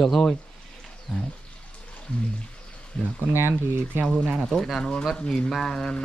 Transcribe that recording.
Được thôi. Đấy. Ừ. Được, con ngan thì theo Hương Lan là tốt. Cái đàn mất 1.300.